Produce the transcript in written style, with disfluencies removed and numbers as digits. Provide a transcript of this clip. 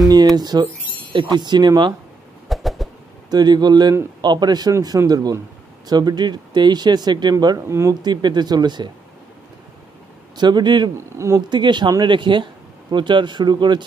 নিয়ে একটি সিনেমা তৈরি করলেন অপারেশন সুন্দরবন। ছবিটির 23শে সেপ্টেম্বর মুক্তি পেতে চলেছে। ছবিটির মুক্তিকে সামনে রেখে প্রচার শুরু করেছে।